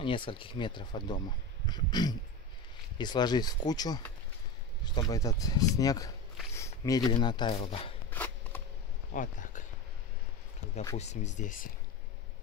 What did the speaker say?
Нескольких метров от дома. И сложить в кучу, чтобы этот снег медленно таял бы. Вот так. Как, допустим, здесь.